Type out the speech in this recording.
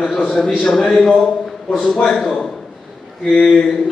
Nuestro servicio médico, por supuesto que.